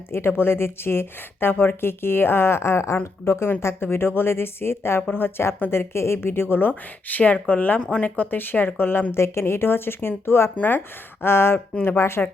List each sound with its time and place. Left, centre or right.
0.1 s a woman's voice: left
3.3 s speech: left
3.6 s a woman's voice: left
5.7 s a woman's voice: left
9.1 s speech: left
10.6 s speech: left
11.2 s a woman's voice: left